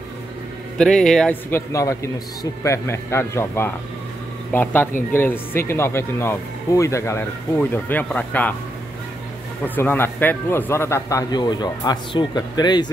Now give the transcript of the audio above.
R$ 3,59 aqui no Supermercado Jeová. Batata inglesa, 5,99. Cuida, galera, cuida, venha pra cá. Funcionando até 2 horas da tarde hoje, ó. Açúcar, 3.